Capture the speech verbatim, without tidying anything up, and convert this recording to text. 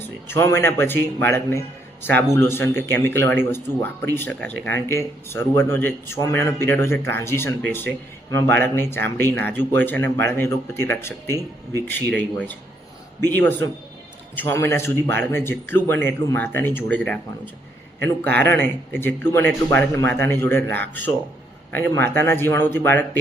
છ મહિના પછી બાળકને સાબુ, લોશન કે કેમિકલવાળી વસ્તુ વાપરી શકાશે, કારણ કે શરૂઆતનો જે છ મહિનાનો પીરિયડ હોય છે, ટ્રાન્ઝિશન ફેઝ છે, એમાં બાળકની ચામડી નાજુક હોય છે અને બાળકની રોગ પ્રતિકારક શક્તિ વિકસી રહી હોય છે. બીજી વસ્તુ, છ મહિના સુધી બાળકને જેટલું બને એટલું માતાની જોડે જ રાખવાનું છે. એનું કારણ એ કે જેટલું બને એટલું બાળકને માતાની જોડે રાખશો, કારણ કે માતાના જીવાણુથી બાળક.